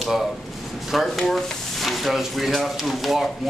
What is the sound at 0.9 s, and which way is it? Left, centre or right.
A man's voice, centre.